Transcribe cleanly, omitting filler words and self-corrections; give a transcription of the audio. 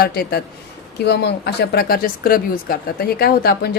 येतात किंवा मग अशा प्रकारचे स्क्रब यूज करतात. तर हे काय होतं, आपण